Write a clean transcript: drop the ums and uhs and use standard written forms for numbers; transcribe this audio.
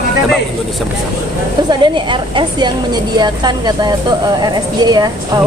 Kita bangun Indonesia bersama. Terus ada nih RS yang menyediakan katanya tuh RSJ ya.